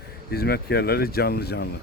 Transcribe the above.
Hizmetkarları canlı canlı.